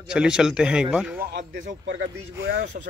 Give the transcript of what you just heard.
चलिए चलते हैं एक बार। आधे से ऊपर का बीज बोया है।